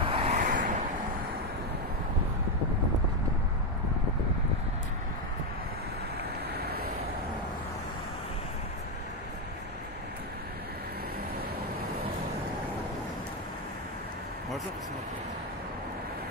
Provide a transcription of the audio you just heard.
Можно посмотреть?